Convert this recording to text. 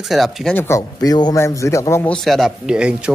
Xe đạp chính hãng nhập khẩu. Video hôm nay em giới thiệu các bác mẫu xe đạp địa hình.